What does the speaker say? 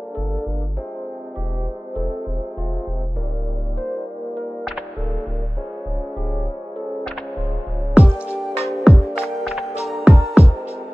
(no speech)